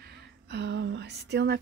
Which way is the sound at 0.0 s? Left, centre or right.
Right.